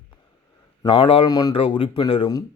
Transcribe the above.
நாடாளுமன்ற உறுப்பினரும்.